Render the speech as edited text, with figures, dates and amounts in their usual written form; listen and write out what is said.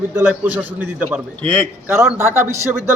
বিশ্ববিদ্যালয় প্রশাসনই দিতে পারবে। ঠিক। কারণ ঢাকা বিশ্ববিদ্যালয়।